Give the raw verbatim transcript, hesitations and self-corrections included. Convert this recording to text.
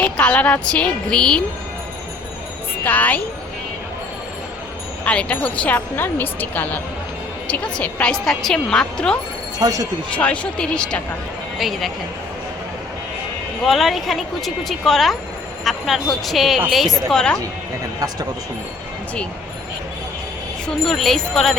Colour আছে green, sky, আর এটা হচ্ছে আপনার মিষ্টি কালার, ঠিক আছে? প্রাইস থাকছে মাত্র ছয়শো তিরিশ। ছয়শো তিরিশ টাকা। এই যে দেখেন, গলার এখানে কুচি কুচি করা, আপনার হচ্ছে লেস করা। দেখেন কাজটা কত সুন্দর। জি, সুন্দর লেস করা।